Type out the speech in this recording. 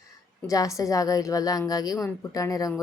ಜಾಸ್ತಿ ಜಾಗ ಇಲ್ವಲ್ಲ, ಹಂಗಾಗಿ ಒಂದು ಪುಟಾಣಿ ರಂಗೋಲಿ.